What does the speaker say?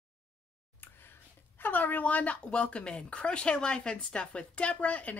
Hello everyone, welcome in Crochet Life and Stuff with Debra, and